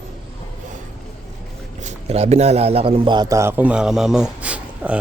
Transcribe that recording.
Grabe, naalala ko nung bata ako, mga kamamaw.